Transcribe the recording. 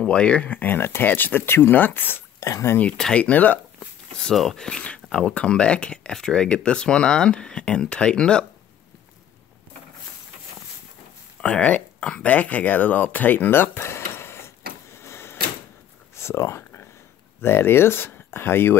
Wire and attach the two nuts, and then you tighten it up. So I will come back after I get this one on and tightened up. Alright, I'm back. I got it all tightened up. So that is how you